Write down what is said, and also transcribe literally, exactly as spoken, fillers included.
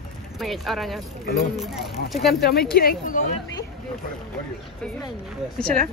Meg egy aranyat. Csak nem tudom, hogy kinek fogom adni. Micsoda?